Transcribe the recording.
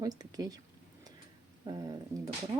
Ось такий ніби корал.